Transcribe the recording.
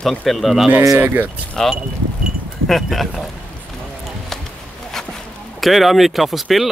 Tankbildet der, altså. Meget. Ja. Ok, da er vi klar for spill.